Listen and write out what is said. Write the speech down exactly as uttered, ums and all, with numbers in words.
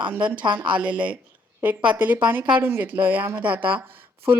आंदण छान आलेलं आहे. एक पातेली पाणी काढून घेतलं. यामध्ये आता फुल.